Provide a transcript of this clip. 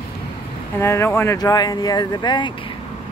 And I don't want to draw any out of the bank.